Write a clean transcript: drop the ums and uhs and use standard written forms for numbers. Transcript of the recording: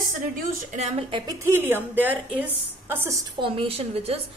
Reduced enamel epithelium, there is a cyst formation which is